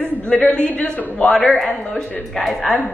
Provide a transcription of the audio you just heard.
This is literally just water and lotion, guys. I'm